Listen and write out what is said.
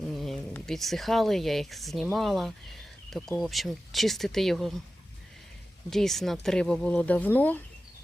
Відсихали, я їх знімала. Таку, в общем, чистити його дійсно треба було давно.